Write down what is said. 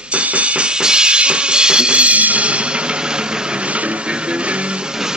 (no speech)